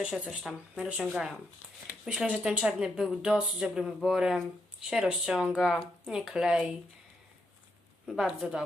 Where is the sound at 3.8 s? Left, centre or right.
Centre.